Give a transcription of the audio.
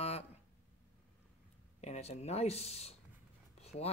And it's a nice